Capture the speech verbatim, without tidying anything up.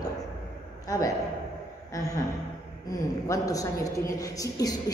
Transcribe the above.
A ver, ajá. ¿Cuántos años tienen? Sí, eso.